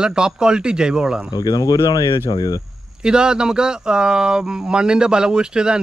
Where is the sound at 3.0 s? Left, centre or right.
Centre.